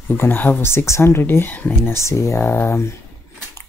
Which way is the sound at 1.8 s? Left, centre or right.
Left.